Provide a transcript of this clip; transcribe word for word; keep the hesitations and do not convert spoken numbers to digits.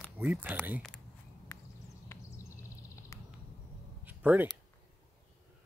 Wee penny. It's pretty.